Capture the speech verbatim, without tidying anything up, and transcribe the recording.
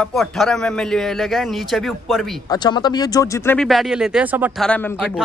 आपको अट्ठारह M M में मिलेगा, नीचे भी ऊपर भी। अच्छा, मतलब ये जो जितने भी बेड ये लेते हैं सब अट्ठारह एम एम की।